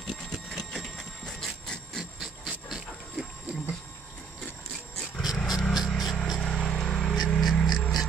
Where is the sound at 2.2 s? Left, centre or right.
Centre.